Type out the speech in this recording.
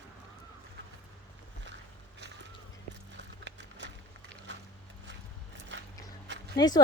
ในส่